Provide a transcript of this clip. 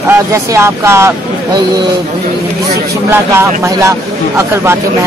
जैसे आपका ये डिस्ट्रिक्ट शिमला का महिला अकल बाटे।